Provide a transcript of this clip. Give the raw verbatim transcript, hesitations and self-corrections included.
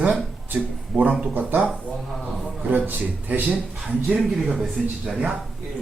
즉 뭐랑 똑같다? 원 하나. 그렇지. 대신 반지름 길이가 몇 센치짜리야?